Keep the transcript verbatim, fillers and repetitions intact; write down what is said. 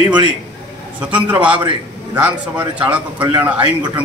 ଏଇଭଳି ସ୍ୱତନ୍ତ୍ର ଭାବରେ ବିଧାନସଭାରେ ଚାଳକ କଲ୍ୟାଣ ଆଇନ ଗଠନ।